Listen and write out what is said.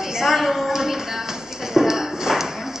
Salud. Middag.